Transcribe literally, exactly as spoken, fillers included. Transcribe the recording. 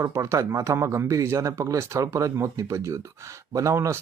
પર પડતા જ માથામાં ગંભીર ઈજાને પગલે સ્થળ પર જ મોત નીપજ્યું હતું. બનાવના.